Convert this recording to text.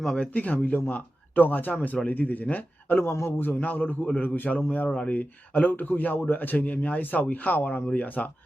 မှာပဲသည်းခံပြီးလုပ်မှတော်ကကြမယ်ဆိုတော့လေးသိသိချင်တယ်အဲ့လိုမှမဟုတ်ဘူးဆိုရင်နောက်အလုပ်တစ်ခုအလုပ်တစ်ခုရှာလို့မရတော့တာတွေအလုပ်တစ်ခုရဖို့အတွက်အချိန်ကြီးအများကြီးစောက်ပြီးဟသွားတာမျိုးတွေအစ။